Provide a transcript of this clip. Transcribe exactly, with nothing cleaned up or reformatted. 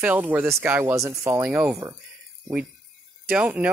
Filled where this guy wasn't falling over. We don't know.